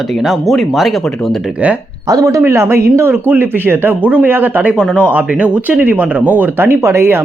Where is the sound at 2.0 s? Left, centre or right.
Right.